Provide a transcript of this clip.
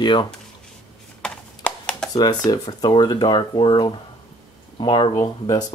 Deal. So that's it for Thor: The Dark World, Marvel Best.